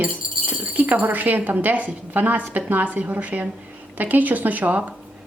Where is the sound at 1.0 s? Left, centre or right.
Right.